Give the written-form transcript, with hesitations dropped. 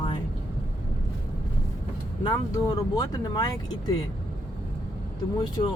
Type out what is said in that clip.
Нам до роботи немає як іти. Тому що